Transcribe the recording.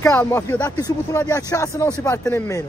Calmo, Pio, datti subito una di acciaio, se no non si parte nemmeno.